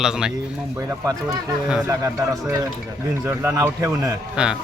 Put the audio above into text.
नाही. मुंबईला 5 वर्ष लगातार असं बिनजोडला नाव ठेवणं.